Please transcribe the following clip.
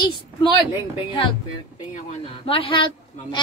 More Leng, pengi health. Pengi ako na. More health. Mama.